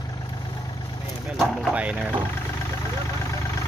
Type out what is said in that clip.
ไม่หลุมลงไปนะครับผม